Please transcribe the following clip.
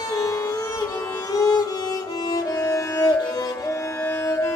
(no speech)